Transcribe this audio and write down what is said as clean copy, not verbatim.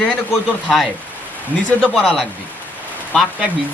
যেখানে কই তোর থায় নিচে তো পড়া লাগবে। পাকটা।